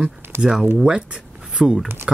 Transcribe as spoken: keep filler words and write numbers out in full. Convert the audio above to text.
זה ה-wet food.